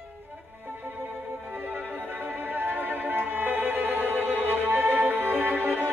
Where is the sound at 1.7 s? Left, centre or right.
Right.